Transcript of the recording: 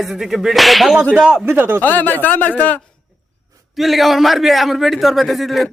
দিকে বেড়ি। শালা সুদা মিছা তো। ওই মাইতা মাইতা। তুই লেগে আমার মারবি, আমার বেটি তোর বাইতে।